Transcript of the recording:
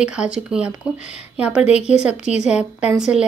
दिखा चुकी हूँ आपको। यहाँ पर देखिए सब चीज़ है, पेंसिल है।